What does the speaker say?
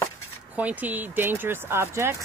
Pointy, dangerous objects.